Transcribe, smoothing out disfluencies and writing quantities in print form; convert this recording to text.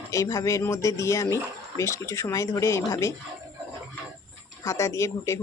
এইভাবে এর মধ্যে দিয়ে আমি বেশ কিছু সময় ধরে এইভাবে হাতা দিয়ে ঘুটে।